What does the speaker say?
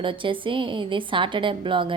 వచ్చేసి ఇది Saturday blog.